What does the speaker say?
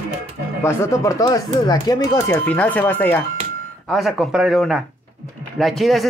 Pasó por todas estas de aquí, amigos, y al final se va hasta allá. Vamos a comprarle una. La chida es